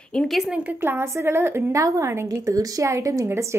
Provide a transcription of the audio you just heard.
in case നിങ്ങൾക്ക് ക്ലാസ്സുകൾ ഉണ്ടാവുകയാണെങ്കിൽ തീർച്ചയായിട്ടും നിങ്ങളുടെ